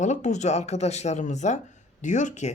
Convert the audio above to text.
Balık burcu arkadaşlarımıza diyor ki.